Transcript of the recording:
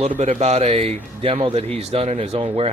A little bit about a demo that he's done in his own warehouse.